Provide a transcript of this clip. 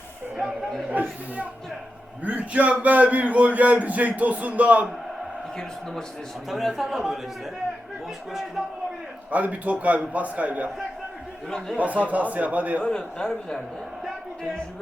Mükemmel bir gol geldi Cenk Tosun'dan. Bir kere üstünde maç izlesin. Atamıyor atarlar böyle işte. Boş boş gidip. Hadi bir top kaybı, pas kaybı yap. Görüyorsun değil mi? Pas hatası yap hadi. Böyle derbilerde tecrübe.